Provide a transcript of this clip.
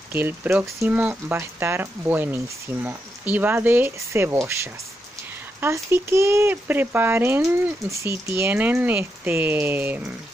Que el próximo va a estar buenísimo. Y va de cebollas. Así que preparen si tienen.